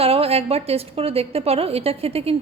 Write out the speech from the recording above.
তারাও একবার টেস্ট করে দেখতে পারো, এটা খেতে কিন্তু।